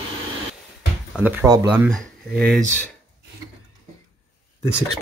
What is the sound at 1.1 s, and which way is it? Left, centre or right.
Speech, centre.